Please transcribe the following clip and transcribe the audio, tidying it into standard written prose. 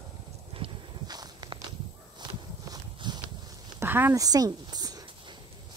Behind the scenes.